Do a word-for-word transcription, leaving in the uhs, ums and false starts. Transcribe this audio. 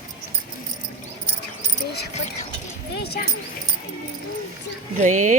જો એ.